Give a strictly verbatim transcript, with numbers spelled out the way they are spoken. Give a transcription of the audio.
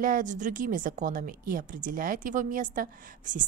С другими законами и определяет его место в системе.